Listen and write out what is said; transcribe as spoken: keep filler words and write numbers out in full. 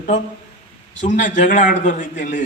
ಸುಮ್ಮನೆ ಜಗಳ ಆಡದ ರೀತಿಯಲ್ಲಿ.